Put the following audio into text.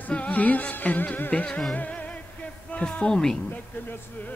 Liz and Beto performing.